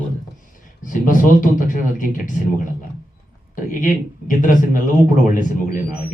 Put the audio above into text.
Cinema ಸೋಲ್ತು ಅಂದ ತಕ್ಷಣ ಅದಕ್ಕೇನು ಕೆಟ್ಟ ಸಿನಿಮಾಗಳಲ್ಲ. ಈಗ ಗೆದ್ದರ ಸಿನಿಮಾ ಎಲ್ಲವೂ ಕೂಡ ಒಳ್ಳೆ ಸಿನಿಮಾಗಳೇನು.